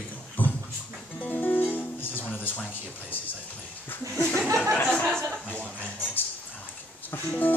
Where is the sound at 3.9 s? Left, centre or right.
Left.